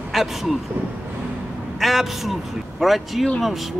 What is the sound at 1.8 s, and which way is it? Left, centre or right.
Speech, centre.